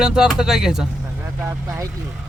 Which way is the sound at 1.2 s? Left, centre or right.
Right.